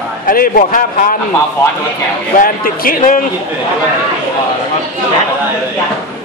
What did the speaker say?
อันนี้บวก5,000 ปาฟอนโดนแถว แวนติดขี้หนึ่ง